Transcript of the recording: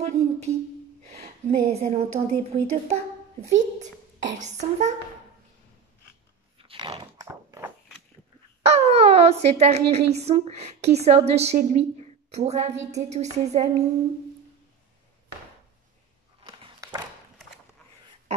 Pauline Pie. Mais elle entend des bruits de pas. Vite, elle s'en va. Oh, c'est un ririsson qui sort de chez lui pour inviter tous ses amis.